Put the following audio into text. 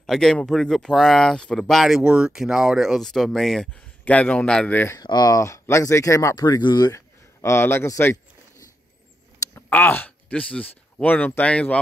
I gave him a pretty good price for the body work and all that other stuff, man. Got it on out of there. Like I say, it came out pretty good. Like I say, this is one of them things where I